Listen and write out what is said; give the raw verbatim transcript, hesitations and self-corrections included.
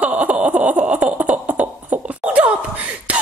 Hold up!